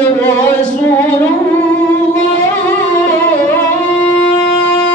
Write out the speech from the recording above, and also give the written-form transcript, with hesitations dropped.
رسول الله.